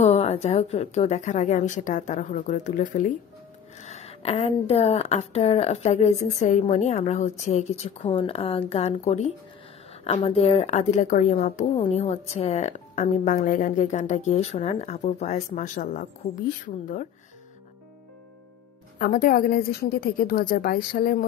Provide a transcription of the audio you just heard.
যাই হোক, কেউ দেখার আগে আমি সেটা তাড়াহুড়ো করে তুলে ফেলি। And after flag raising ceremony আমরা হচ্ছে কিছুক্ষণ গান করি। আমাদের আদিলা করিম আপু, উনি হচ্ছে আমি বাংলায় গান গেয়ে গানটা গেয়ে শোনান। আপুর ভয়েস মাশাআল্লাহ খুবই সুন্দর। আমাদের অর্গানাইজেশনটি থেকে 2022 সালের।